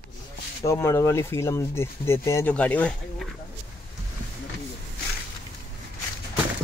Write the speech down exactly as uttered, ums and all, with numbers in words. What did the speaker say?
Top model वाली feel हम दे, देते हैं जो गाड़ी में।